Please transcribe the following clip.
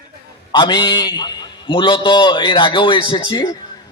আমি মূলত এর আগেও এসেছি।